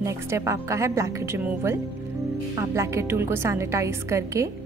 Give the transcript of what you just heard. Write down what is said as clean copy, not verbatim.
Next step आपका है blackhead removal. आप ब्लैकहेड टूल को सैनिटाइज करके।